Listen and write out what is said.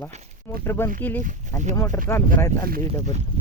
Motor बंद केली आणि ही मोटर चालू करायला चालली डबल.